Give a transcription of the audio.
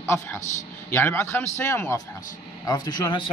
افحص، يعني بعد 5 أيام وافحص. عرفت شلون؟ هسه.